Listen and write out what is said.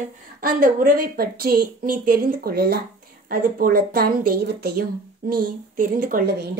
அந்த உறவை பற்றி நீ தெரிந்து கொள்ளலாம். அதுபோலத்தான் தெய்வத்தையும் நீ தெரிந்து கொள்ள வேண்டும்.